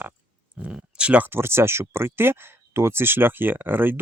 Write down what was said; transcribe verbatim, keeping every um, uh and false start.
м, шлях творця, щоб пройти, то цей шлях є.